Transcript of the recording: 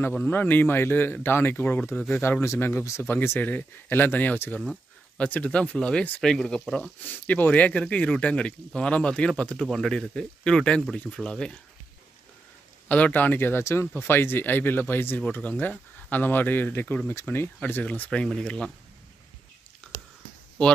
என்ன பண்ணணும்னா neem oil, tonic கூட கொடுத்துருக்கு, கார்பனிஸ் மேங்கோஸ், ஃபங்கிசைடு எல்லாம் தனியாக வச்சுக்கணும். வச்சுட்டு தான் ஃபுல்லாகவே ஸ்ப்ரேயிங் கொடுக்க போகிறோம். இப்போ ஒரு ஏக்கருக்கு 20 டேங்க் அடிக்கும். இப்போ மரம் பார்த்தீங்கன்னா 10 to 12 அடி இருக்குது, 20 டேங்க் பிடிக்கும் ஃபுல்லாகவே. அதோட டானிக் ஏதாச்சும் இப்போ 5G ஐபிஎல்ல 5G போட்டிருக்காங்க, அந்த மாதிரி லிக்விட் மிக்ஸ் பண்ணி அடிச்சுக்கலாம், ஸ்ப்ரேயிங் பண்ணிக்கலாம்.